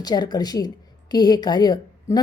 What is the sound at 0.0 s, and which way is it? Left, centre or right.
A woman's voice, centre.